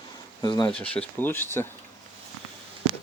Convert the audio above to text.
Не знаю, чи щось вийде.